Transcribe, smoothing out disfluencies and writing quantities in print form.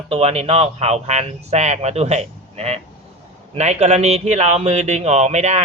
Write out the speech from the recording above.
ตัวนี่นอกเผ่าพันธุ์แทรกมาด้วยนะฮะ ในกรณีที่เรามือดึงออกไม่ได้